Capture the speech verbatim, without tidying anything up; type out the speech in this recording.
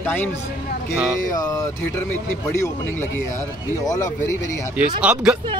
Times के theatre में इतनी बड़ी ओपनिंग लगी है यार। We all are very very happy. Yes, अब।